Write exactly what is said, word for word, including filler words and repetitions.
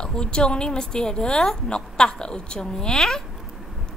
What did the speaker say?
Hujung ni mesti ada noktah kat hujung ni eh.